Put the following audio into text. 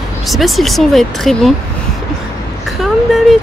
Je sais pas si le son va être très bon. Comme d'habitude.